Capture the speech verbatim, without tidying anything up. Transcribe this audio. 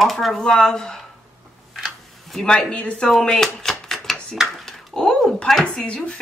Offer of love. You might meet a soulmate. See. Ooh, Pisces, you